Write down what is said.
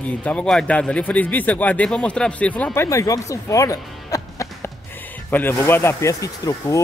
Tava guardado ali. Eu falei, bicho, eu guardei pra mostrar pra você. Ele falou, rapaz, mas joga isso fora. Falei, eu vou guardar a peça que a gente trocou.